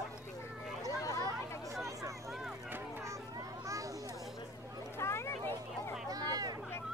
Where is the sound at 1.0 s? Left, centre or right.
Left.